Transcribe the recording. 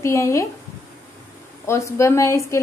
हैं ये। और सुबह मैं इसके